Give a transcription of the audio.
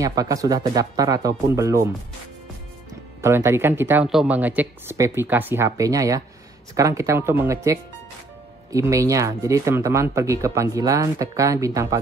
Apakah sudah terdaftar ataupun belum. Kalau yang tadi kan kita untuk mengecek spesifikasi HP-nya ya. Sekarang kita untuk mengecek IMEI-nya. Jadi teman-teman pergi ke panggilan, tekan bintang.